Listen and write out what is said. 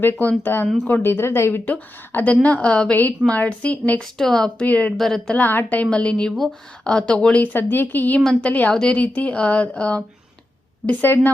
ಬೇಕು ಅಂತ ಅಂದ್ಕೊಂಡಿದ್ರೆ ದಯವಿಟ್ಟು ಅದನ್ನು ವೆಯ್ಟ್ ಮಾಡಿಸಿ, ನೆಕ್ಸ್ಟ್ ಪೀರಿಯಡ್ ಬರುತ್ತಲ್ಲ, ಆ ಟೈಮಲ್ಲಿ ನೀವು ತಗೊಳ್ಳಿ. ಸದ್ಯಕ್ಕೆ ಈ ಮಂತಲ್ಲಿ ಯಾವುದೇ ರೀತಿ ಡಿಸೈಡ್ನ.